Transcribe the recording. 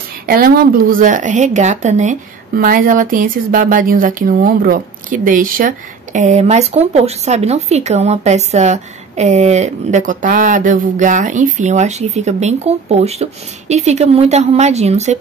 Ela é uma blusa regata, né? Mas ela tem esses babadinhos aqui no ombro, ó, que deixa mais composto, sabe? Não fica uma peça decotada, vulgar, enfim, eu acho que fica bem composto e fica muito arrumadinho. Não sei.